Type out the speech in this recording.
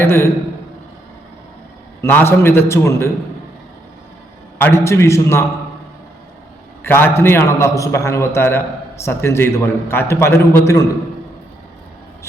അതായത് നാശം വിതച്ചുകൊണ്ട് അടിച്ചു വീശുന്ന കാറ്റിനെയാണ് അല്ലാഹു സുബ്ഹാനഹു വ തആല സത്യം ചെയ്ത് പറയുന്നത്. കാറ്റ് പല രൂപത്തിലുണ്ട്.